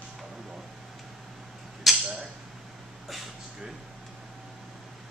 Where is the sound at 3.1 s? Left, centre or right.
Centre.